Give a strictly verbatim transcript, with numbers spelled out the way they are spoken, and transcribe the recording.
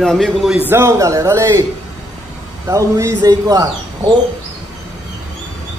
Meu amigo Luizão, galera, olha aí. Tá o Luiz aí com a roupa.